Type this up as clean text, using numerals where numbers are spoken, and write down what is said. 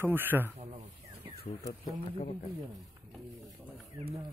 সমস্যা।